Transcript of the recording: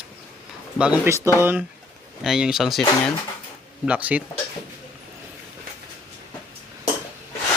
Bagong piston. Ayan yung isang seat niyan. Black seat.